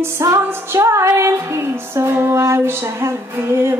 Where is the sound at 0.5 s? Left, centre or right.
Right.